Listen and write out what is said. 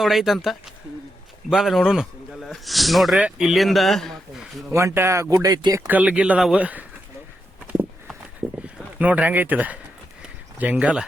ಐತಂತ ಬಾದ ನೋಡೋನು. ನೋಡ್ರಿ, ಇಲ್ಲಿಂದ ಒಂಟ ಗುಡ್ಡ ಐತಿ, ಕಲ್ಲು ಗಿಲ್ಲದಾವು. ನೋಡ್ರಿ ಹೆಂಗೈತಿದ ಜಂಗಲ.